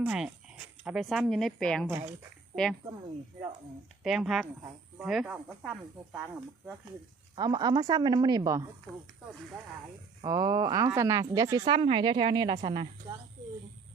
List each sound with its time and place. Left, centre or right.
0.0 s speech: centre
4.0 s speech: centre
7.3 s speech: centre
10.2 s speech: centre